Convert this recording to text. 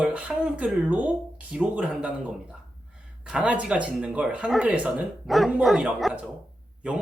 한글로 기록을 한다는 겁니다. 강아지가 짖는 걸 한글에서는 멍멍이라고 하죠.